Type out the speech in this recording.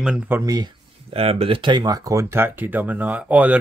For me, by the time I contacted them and that, oh, they're